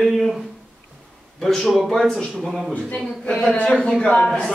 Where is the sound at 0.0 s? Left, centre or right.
Centre.